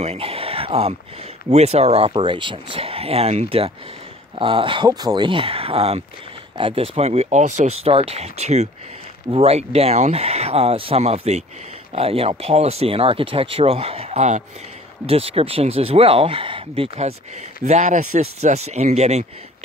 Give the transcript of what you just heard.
With our operations. And hopefully at this point we also start to write down some of the policy and architectural descriptions as well, because that assists us in getting